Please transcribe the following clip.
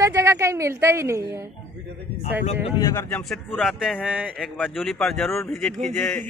जगह कहीं मिलता ही नहीं है। आप लोग कभी अगर जमशेदपुर आते हैं एक बार जूली पार्क जरूर विजिट कीजिए।